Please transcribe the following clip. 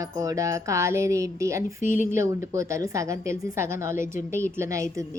కూడా కాలేదేంటి అని ఫీలింగ్లో ఉండిపోతారు. సగం తెలిసి సగం నాలెడ్జ్ ఉంటే ఇట్లనే అవుతుంది.